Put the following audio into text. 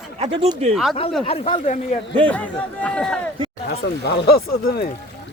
আগে ডুব দে। আরে ফাল দে আমি। দে। হাসান, ভালো আছো তুমি?